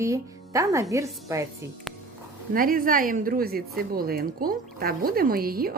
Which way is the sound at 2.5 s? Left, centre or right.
Right.